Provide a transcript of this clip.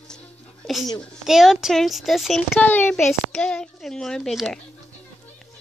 It still turns the same color, but it's good and more bigger.